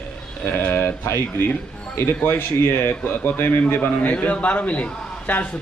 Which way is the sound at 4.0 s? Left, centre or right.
Left.